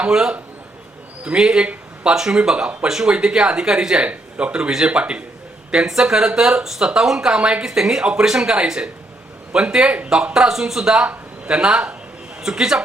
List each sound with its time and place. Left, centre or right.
0.1 s a man's voice: centre
10.3 s speech: centre
11.0 s a man's voice: right